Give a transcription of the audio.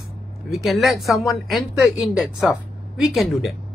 We can let someone enter in that saf. We can do that.